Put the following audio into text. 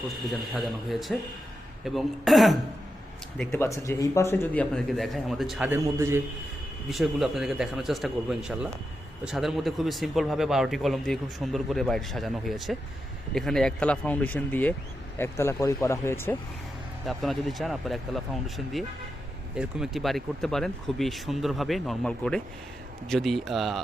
Design সাজানো হয়েছে। এবং দেখতে পাচ্ছেন যে এই পাশে যদি আপনাদেরকে দেখাই, আমাদের ছাদের মধ্যে যে বিষয়গুলো আপনাদেরকে দেখানোর চেষ্টা করবো ইনশাল্লাহ। তো ছাদের মধ্যে খুবই সিম্পলভাবে 12টি কলম দিয়ে খুব সুন্দর করে বাড়িটি সাজানো হয়েছে। এখানে একতলা ফাউন্ডেশন দিয়ে একতলা করে করা হয়েছে। তা আপনারা যদি চান আপনারা একতলা ফাউন্ডেশন দিয়ে এরকম একটি বাড়ি করতে পারেন খুবই সুন্দরভাবে নর্মাল করে। যদি।